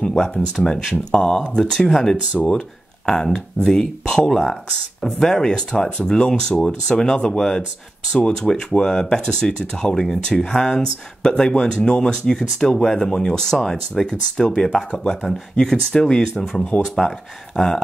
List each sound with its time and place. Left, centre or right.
0.0 s speech: centre
16.8 s speech: centre